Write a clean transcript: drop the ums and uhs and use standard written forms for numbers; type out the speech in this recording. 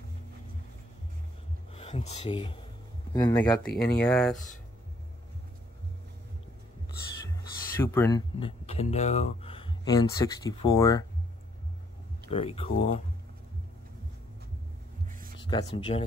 Let's see. And then they got the NES, Super Nintendo, and 64. Very cool. It's got some Genesis.